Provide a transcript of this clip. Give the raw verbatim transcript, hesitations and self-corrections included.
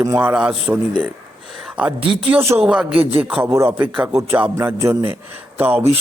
মহারাজ শনিদেব। আর দ্বিতীয় সৌভাগ্যের যে খবর অপেক্ষা করছে আপনার জন্যে, তা অবিশ্বাস্য।